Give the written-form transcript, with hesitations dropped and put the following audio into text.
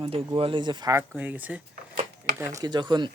আমাদের গোয়ালে যে ফাঁক হয়ে গেছে, এটা আর কি যখন।